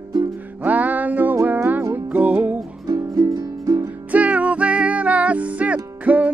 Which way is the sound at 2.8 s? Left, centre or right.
Right.